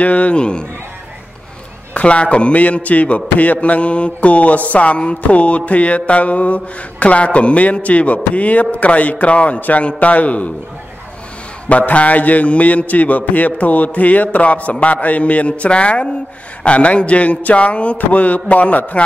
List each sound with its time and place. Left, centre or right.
0.0 s mantra: left
2.0 s mantra: left
11.7 s mantra: left